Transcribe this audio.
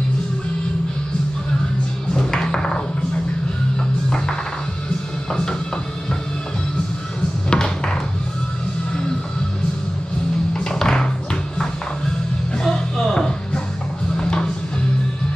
Uh-uh.